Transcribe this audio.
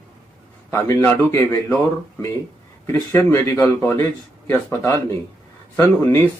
तमिलनाडु के वेल्लोर में Christian medical college के अस्पताल में सन